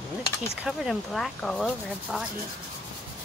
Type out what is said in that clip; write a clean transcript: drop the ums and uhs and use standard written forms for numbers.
Look, he's covered in black all over his body.